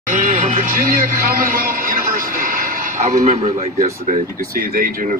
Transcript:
From Virginia Commonwealth University. I remember it like yesterday. You could see his age in his